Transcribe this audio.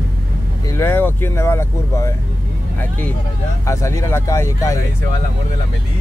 Y luego aquí donde va la curva, ¿ve? Aquí, a salir a la calle. Ahí se va el amor de la Melissa.